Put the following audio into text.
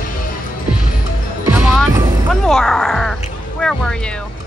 Come on, one more. Where were you?